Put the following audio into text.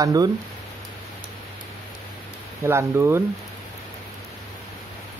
Landun. Ini landun.